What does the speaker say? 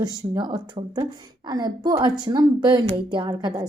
Şimdi oturdu. Yani bu açının böyleydi arkadaşlar.